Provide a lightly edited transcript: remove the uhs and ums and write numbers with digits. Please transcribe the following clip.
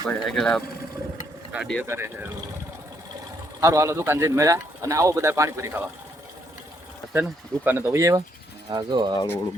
ભાઈ આગળ ગાડી કરે છે. સારું, હાલો, દુકાન જઈને મળ્યા અને આવો બધા પાણીપુરી ખાવા છે ને. દુકાને તો વહી આવ્યા. હા, જો હાલું.